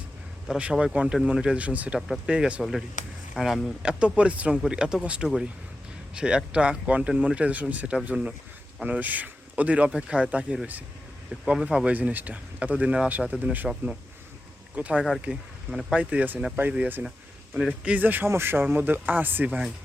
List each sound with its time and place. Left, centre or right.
0.6 s speech: centre
2.0 s speech: centre
2.3 s speech: centre
3.8 s speech: centre
11.9 s speech: centre
14.8 s speech: centre